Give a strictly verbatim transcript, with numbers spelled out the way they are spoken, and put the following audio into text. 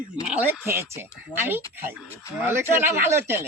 মালে খেয়েছে, আমি খাইনি। মালে ছেলে ভালো ছেলে।